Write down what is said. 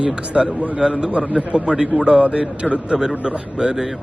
സ്ഥലം വാങ്ങാനെന്ന് പറഞ്ഞപ്പോ മടി കൂടാതെ ഏറ്റെടുത്തവരുണ്ട് റഹ്മാനെ.